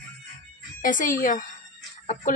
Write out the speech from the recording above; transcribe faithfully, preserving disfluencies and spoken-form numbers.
ऐसे ही आपको।